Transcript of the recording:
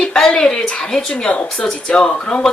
빨래를 잘 해주면 없어지죠. 그런 것.